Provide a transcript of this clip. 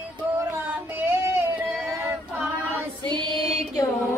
गोरा मेरे फांसी क्यों।